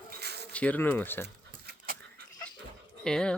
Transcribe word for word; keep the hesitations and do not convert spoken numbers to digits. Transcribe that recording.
Чернуша. Е.